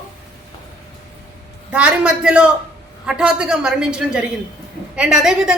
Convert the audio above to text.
దారి మధ్యలో హఠాత్తుగా మరణించడం జరిగింది. అండ్ అదేవిధంగా.